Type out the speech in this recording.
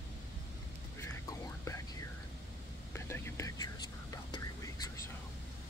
We've had corn back here. Been taking pictures for about 3 weeks or so.